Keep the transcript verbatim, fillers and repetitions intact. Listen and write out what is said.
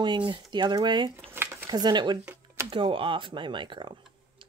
The other way, because then it would go off my micro.